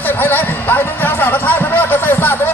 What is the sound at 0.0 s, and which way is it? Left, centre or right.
Music, left.